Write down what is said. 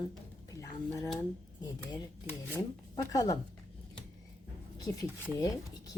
Planların nedir diyelim bakalım. İki fikri, iki